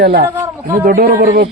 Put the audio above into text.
ಅಲ್ಲ, ಇನ್ನು ದೊಡ್ಡವರು ಬರ್ಬೇಕು.